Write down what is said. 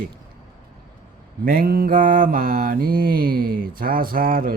맹가만이 자사를.